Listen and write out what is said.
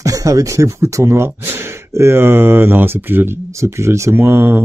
Avec les boutons noirs. Et non, c'est plus joli. C'est plus joli. C'est moins.